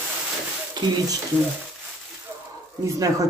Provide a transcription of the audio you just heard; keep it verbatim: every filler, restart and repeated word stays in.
Килечки. Не знаю, хочу.